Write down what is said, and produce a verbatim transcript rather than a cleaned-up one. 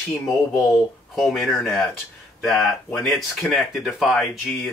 T-Mobile home internet, that when it's connected to five G,